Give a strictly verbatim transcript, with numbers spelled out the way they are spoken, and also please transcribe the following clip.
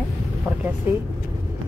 Porque así.